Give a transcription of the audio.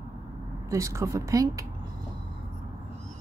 This cover pink.